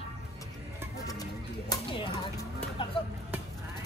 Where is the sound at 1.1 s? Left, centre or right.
Centre.